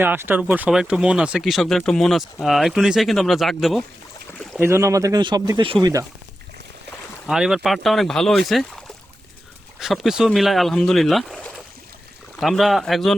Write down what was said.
আঁশটার উপর সবাই একটু মন আছে, কৃষকদের একটু মন আছে, একটু নিচে কিন্তু আমরা জাগ দেবো, এই জন্য আমাদের কিন্তু সব দিক থেকে সুবিধা। আর এবার পাটটা অনেক ভালো হয়েছে, সব কিছু মিলায় আলহামদুলিল্লাহ। আমরা একজন।